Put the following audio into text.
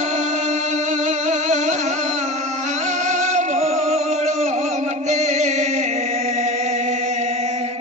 મોળો મતે.